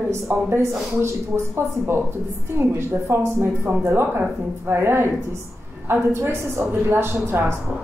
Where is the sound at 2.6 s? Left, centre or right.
Right.